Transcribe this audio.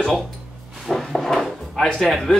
I stand this.